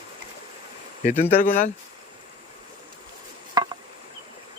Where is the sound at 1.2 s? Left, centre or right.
Left.